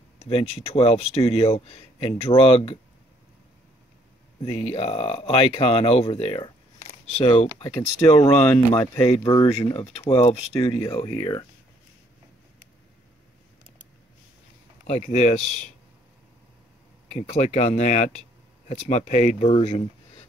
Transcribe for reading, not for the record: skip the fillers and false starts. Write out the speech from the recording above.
DaVinci 12 Studio and drug the icon over there. So I can still run my paid version of 12 Studio here like this. Can click on that. That's my paid version.